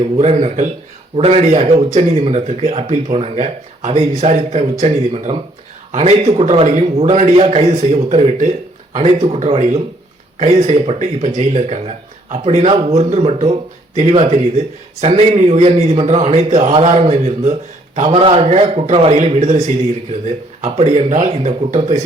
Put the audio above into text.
உறவினர்கள் உடனடியாக உச்ச நீதிமன்றத்திற்கு அப்பீல் போனாங்க. அதை விசாரித்த உச்ச நீதிமன்றம் அனைத்து குற்றவாளிகளையும் உடனடியாக கைது செய்ய உத்தரவிட்டு அனைத்து குற்றவாளிகளும் கைது செய்யப்பட்டு இப்ப ஜெயிலில் இருக்காங்க. அப்படின்னா ஒன்று மட்டும் தெளிவா தெரியுது, சென்னை உயர் நீதிமன்றம் அனைத்து ஆதாரங்களையும் இருந்து தவறாக குற்றவாளிகளை விடுதலை செய்து இருக்கிறது. அப்படி என்றால் இந்த குற்றத்தை